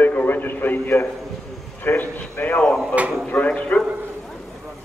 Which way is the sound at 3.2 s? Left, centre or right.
Left.